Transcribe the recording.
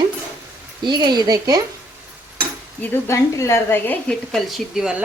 ಈಗ ಇದಕ್ಕೆ ಇದು ಗಂಟಿಲ್ಲಾರ್ದಾಗೆ ಹಿಟ್ಟು ಕಲಸಿದ್ದೀವಲ್ಲ.